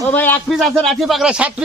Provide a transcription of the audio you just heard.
ও ভাই, এক পিস আছে রাঠি পাকড়া, 7 পিস।